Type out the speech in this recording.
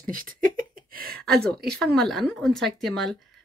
Nicht. Also, ich fange mal an und zeige dir mal,